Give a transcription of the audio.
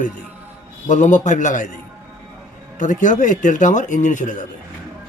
দিই বা লম্বা পাইপ লাগাই দিই, তাতে কী হবে, এই তেলটা আমার ইঞ্জিনে চলে যাবে।